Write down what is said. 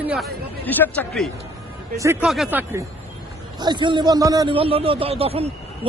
নিয়ে আসছি। কিসের চাকরি? শিক্ষকের চাকরি। হাই স্কুল নিবন্ধনে নিবন্ধন দশম।